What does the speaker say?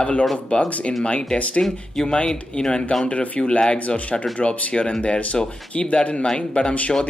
A lot of bugs in my testing. You might, encounter a few lags or shutter drops here and there, so keep that in mind. But I'm sure